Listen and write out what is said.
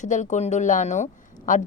கொண்டுள்ளானோ.